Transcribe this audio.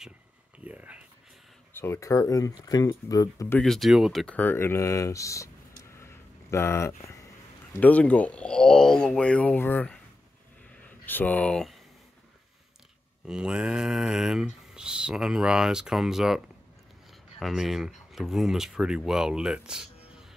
Yeah. So the curtain thing, the biggest deal with the curtain is that it doesn't go all the way over. So when sunrise comes up, I mean, the room is pretty well lit.